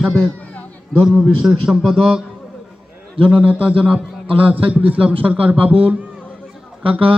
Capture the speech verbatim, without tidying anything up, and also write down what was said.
সাবেক ধর্ম বিষয়ক সম্পাদক জননেতা জনাব আলহাজ সাইফুল ইসলাম সরকার বাবুল কাকা।